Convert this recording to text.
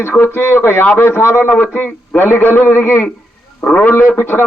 తీసుకొచ్చి ఒక 50 సార్లు వచ్చి గల్లీ గల్లీ తిరిగి రోడ్లు వేయించిన.